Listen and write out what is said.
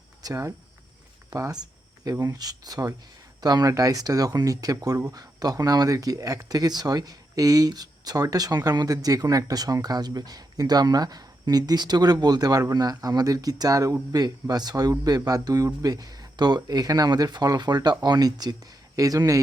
4, 5 এবং 6। তো আমরা ডাইসটা যখন নিক্ষেপ করব তখন আমাদের কি 1 থেকে 6 এই 6টা সংখ্যার মধ্যে যে কোনো একটা সংখ্যা আসবে, কিন্তু আমরা নির্দিষ্ট করে বলতে পারবো না আমাদের কি 4 উঠবে বা 6 উঠবে বা 2 উঠবে। তো এখানে আমাদের ফলাফলটা অনিশ্চিত, এই জন্য।